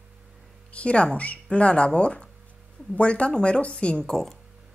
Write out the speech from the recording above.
Giramos la labor, vuelta número 5.